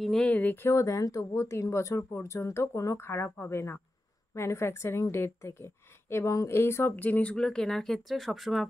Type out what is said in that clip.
কিনে রেখেও দেন তবুও 3 বছর পর্যন্ত কোনো খারাপ হবে না ম্যানুফ্যাকচারিং ডেট থেকে। এবং এই সব জিনিসগুলো কেনার ক্ষেত্রে সবসময়।